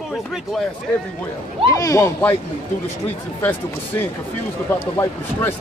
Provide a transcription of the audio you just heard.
Broken glass everywhere. Walk lightly through the streets infested with sin, confused about the life of stress.